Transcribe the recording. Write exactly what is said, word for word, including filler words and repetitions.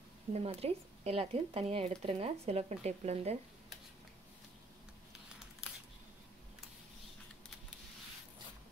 இந்த மாதிரி எல்லாத்தையும் தனியாக எடுத்துருங்க செலோஃபன் டேப்லேருந்து.